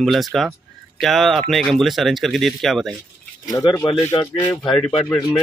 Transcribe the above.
Ambulance का क्या आपने एक एम्बुलेंस अरेंज करके दी थी, क्या बताएंगे? नगर पालिका के फायर डिपार्टमेंट में।